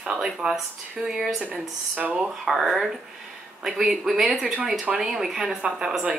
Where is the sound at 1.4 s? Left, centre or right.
Right.